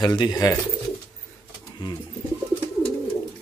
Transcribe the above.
Healthy है।